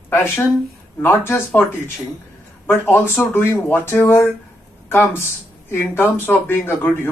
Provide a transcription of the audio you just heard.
Passion not just for teaching, but also doing whatever comes in terms of being a good human.